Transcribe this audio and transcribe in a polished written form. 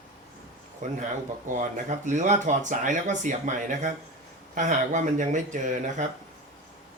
ค้นหาอุปกรณ์นะครับ หรือว่าถอดสายแล้วก็เสียบใหม่นะครับ ถ้าหากว่ามันยังไม่เจอนะครับ